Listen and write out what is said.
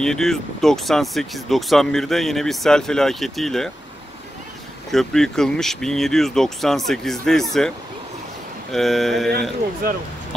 1798-91'de yine bir sel felaketiyle köprü yıkılmış. 1798'de ise.